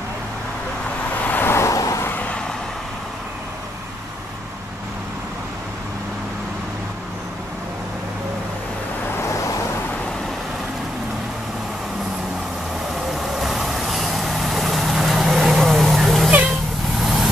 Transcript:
(no speech)